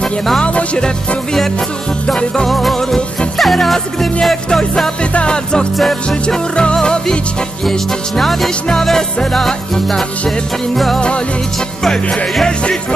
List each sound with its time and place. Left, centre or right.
0.4 s music: left
2.4 s music: centre
5.1 s music: left
8.2 s music: centre